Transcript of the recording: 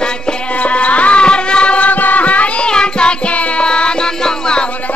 ಹಾರಿ ಅಂತಕೆ ನನ್ನವ್ವ.